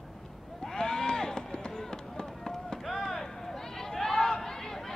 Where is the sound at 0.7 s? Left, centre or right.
Left.